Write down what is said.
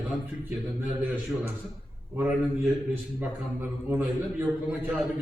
Türkiye'den nerede yaşıyorlarsa oranın resmi makamlarının onayıyla bir yoklama kağıdı.